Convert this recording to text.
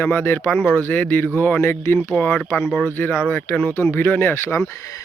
আমাদের পানবরজে দীর্ঘ অনেক দিন পর পানবরজের আরও একটা নতুন ভিডিও নিয়ে আসলাম।